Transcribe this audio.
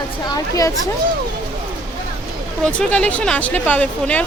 আচ্ছা, আর কি আছে? প্রচুর কালেকশন, আসলে পাবে, ফোনে আর।